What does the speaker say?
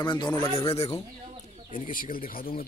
दोनों लगे हुए, देखो इनकी शक्ल दिखा दूँ मैं।